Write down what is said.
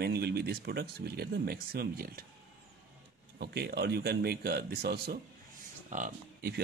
Will be these products, you will get the maximum yield. Okay, or you can make this also. If you